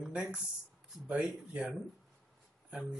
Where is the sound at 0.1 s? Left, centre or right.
Centre.